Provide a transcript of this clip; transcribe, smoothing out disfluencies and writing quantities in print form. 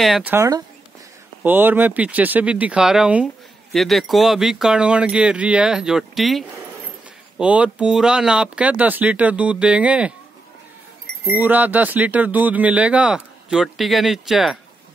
है थन, और मैं पीछे से भी दिखा रहा हूँ। ये देखो अभी कण वण घेर रही है झोटी, और पूरा नाप के 10 लीटर दूध देंगे, पूरा 10 लीटर दूध मिलेगा झोटी के नीचे।